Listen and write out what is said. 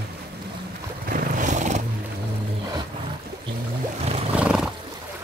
(no speech)